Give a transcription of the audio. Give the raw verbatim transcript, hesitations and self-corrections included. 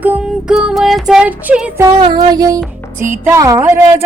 కుంకుమ చర్చితాయై చితార.